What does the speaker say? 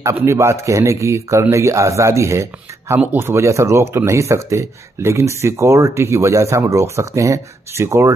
अपनी बात कहने की, करने की आज़ादी है। हम उस वजह से रोक तो नहीं सकते, लेकिन सिक्योरिटी की वजह से हम रोक सकते हैं। सिक्योरिटी।